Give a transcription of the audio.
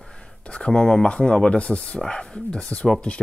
Das kann man mal machen, aber das ist überhaupt nicht der